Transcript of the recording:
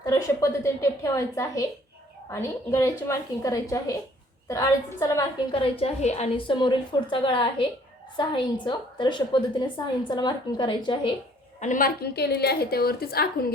तर अशा पद्धतीने टेप ठेवायचा आहे आणि गळ्याची मार्किंग करायची आहे. तर 2.5 इंचाला मार्किंग करायचे आहे आणि समोरील पुढचा गळा आहे 6 इंच. तर अशा पद्धतीने 6 इंचाला मार्किंग करायचे आहे आणि मार्किंग केलेली आहे त्यावरतीच आखून.